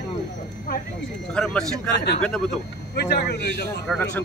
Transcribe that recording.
ꯈꯔ ꯃꯁꯤꯡ ꯈꯔ ꯍꯦꯟꯒꯠꯅꯕꯗꯣ ꯄ꯭ꯔꯗꯛꯁꯟ꯫